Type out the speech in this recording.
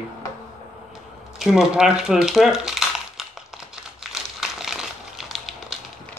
Two more packs for this rip.